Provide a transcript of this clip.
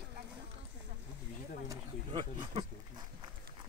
Vidíte, vy vždycky zkouší.